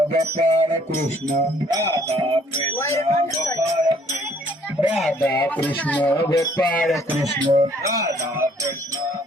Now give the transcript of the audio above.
Gopal Krishna. Radha Krishna Gopal Krishna. Radha Krishna Gopal Krishna. Radha Krishna.